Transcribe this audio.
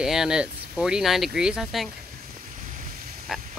And it's 49 degrees, I think.